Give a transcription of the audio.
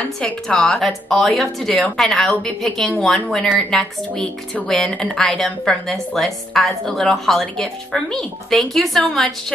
TikTok. That's all you have to do. And I will be picking one winner next week to win an item from this list as a little holiday gift from me. Thank you so much.